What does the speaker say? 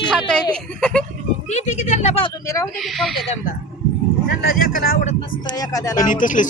खाताय. देते की त्यांना बाजून, मी राहू दे की, खाऊ दे त्यांना. त्यांना एकाला आवडत नसतं, एखाद्याला. पण तसले.